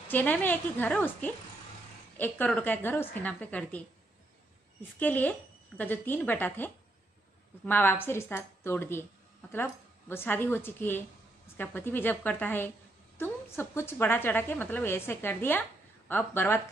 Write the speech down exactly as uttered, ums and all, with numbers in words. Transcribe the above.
चेन्नई में एक ही घर है उसके, एक करोड़ का एक घर उसके नाम पे कर दिए। इसके लिए उनका जो तीन बेटा थे माँ बाप से रिश्ता तोड़ दिए। मतलब वो शादी हो चुकी है, उसका पति भी जब करता है, तुम सब कुछ बढ़ा चढ़ा के मतलब ऐसे कर दिया, अब बर्बाद।